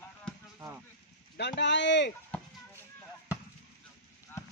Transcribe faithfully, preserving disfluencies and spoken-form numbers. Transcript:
ହଁ। ଡଣ୍ଡା।